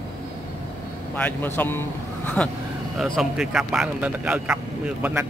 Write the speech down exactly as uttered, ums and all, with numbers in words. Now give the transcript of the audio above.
បាទមើលសុំសុំគេកាប់បានមិនដឹងតែឲ្យកាប់មានប៉ុណ្ណា។